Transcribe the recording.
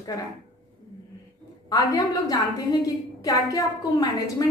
कराएं। आगे हम लोग जानते हैं कि क्या क्या आपको मैनेजमेंट।